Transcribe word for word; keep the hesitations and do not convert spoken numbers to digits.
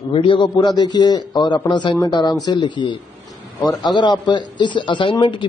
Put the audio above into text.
Video को पूरा देखिए और अपना असाइनमेंट आराम से लिखिए। और अगर आप इस असाइनमेंट की।